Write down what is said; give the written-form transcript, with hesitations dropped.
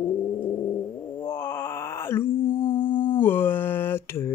Alouette.